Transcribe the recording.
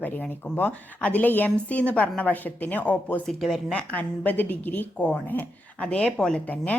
പരിഗണിക്കുമ്പോൾ അതിലെ MC എന്ന് പറഞ്ഞ വശത്തിന് ഓപ്പോസിറ്റ് വരുന്ന 50 ഡിഗ്രി കോണ്, അതേപോലെ തന്നെ.